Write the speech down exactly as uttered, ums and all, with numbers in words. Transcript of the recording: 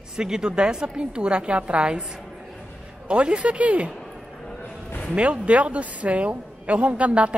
Seguido dessa pintura aqui atrás. Olha isso aqui. Meu Deus do céu. Eu vou me candidatar.